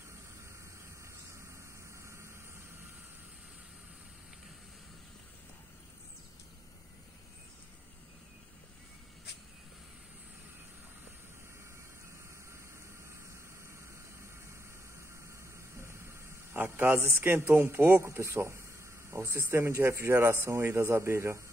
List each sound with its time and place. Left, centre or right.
2.0 s vehicle: right
15.7 s a man's voice: right
18.0 s speech: right